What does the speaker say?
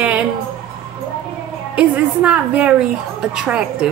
And it's not very attractive.